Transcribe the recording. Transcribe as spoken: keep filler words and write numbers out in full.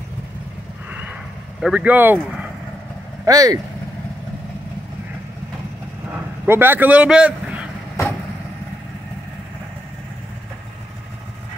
There we go. Hey, go back a little bit.